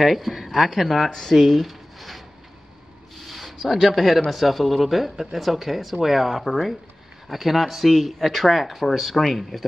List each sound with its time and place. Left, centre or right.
0.0 s speech: centre
3.3 s a sound: centre
3.8 s speech: centre